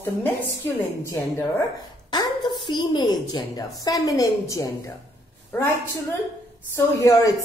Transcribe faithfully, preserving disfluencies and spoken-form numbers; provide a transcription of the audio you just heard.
The masculine gender and the female gender, feminine gender. Right, children? So here it